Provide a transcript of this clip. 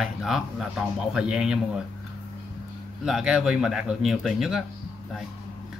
Đó là toàn bộ thời gian nha mọi người, là cái AV mà đạt được nhiều tiền nhất á. Đây.